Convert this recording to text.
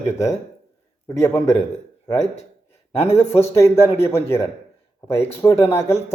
சுத்த இடியப்பம் பெறுது. ரைட், நான் இது ஃபர்ஸ்ட் டைம் தான் இடியப்பம் செய்கிறேன். அப்போ எக்ஸ்பர்ட்டானாக்கள்.